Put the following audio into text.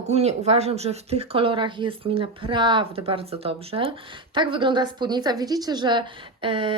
Ogólnie uważam, że w tych kolorach jest mi naprawdę bardzo dobrze. Tak wygląda spódnica. Widzicie, że